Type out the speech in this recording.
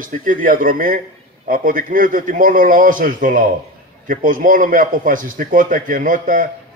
Διαδρομή αποδεικνύεται ότι μόνο ο λαός σώζει το λαό και πως μόνο με αποφασιστικότητα και ενότητα.